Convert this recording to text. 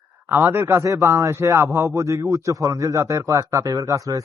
আমাদের কাছে বাংলাদেশে আবহাওয়া উপযোগী উচ্চ ফলনশীল জাতের কয়েকটা পেঁপের গাছ রয়েছে।